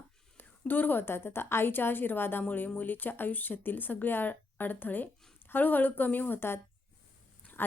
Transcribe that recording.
दूर होतात. आता आईच्या आशीर्वादामुळे मुलीच्या आयुष्यातील सगळे अडथळे हळूहळू कमी होतात.